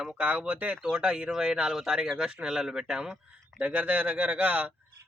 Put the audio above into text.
కాకపోతే తోట 24వ తారీఖు ఆగస్టు నెలలో పెట్టాము. దగ్గర దగ్గరగా.